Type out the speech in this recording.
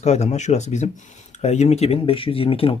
Ama şurası bizim 22.522.